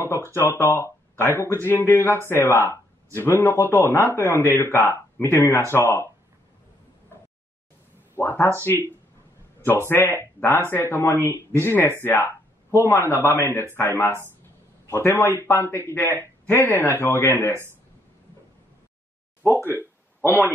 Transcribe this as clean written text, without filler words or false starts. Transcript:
の特徴と外国人留学生は自分のことを何と呼んでいるか見てみましょう。私、女性、男性ともにビジネスやフォーマルな場面で使います。とても一般的で丁寧な表現です。僕、主に